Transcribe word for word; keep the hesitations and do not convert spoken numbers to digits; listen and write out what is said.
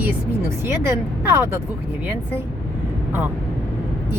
Jest minus jeden, no do dwóch nie więcej. O.